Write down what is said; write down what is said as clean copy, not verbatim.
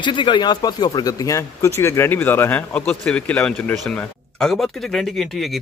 इसी गाड़ियाँ आसपास ही ऑफर करती हैं, कुछ चीज़ें ग्रैंडी में ज़्यादा हैं और कुछ सिविक की 11 जनरेशन में। अगर बात कीजिए ग्रैंडी की इंटीरियर की।